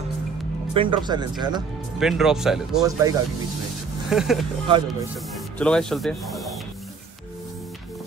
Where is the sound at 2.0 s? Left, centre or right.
Centre.